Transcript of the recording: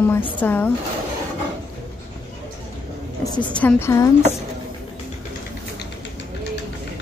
My style. This is £10.